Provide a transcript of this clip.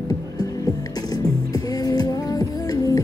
Give you all you need.